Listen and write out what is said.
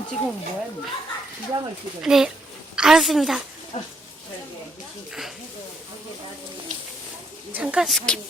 찍으면 뭐야? 네, 알았습니다. 잠깐 스킵.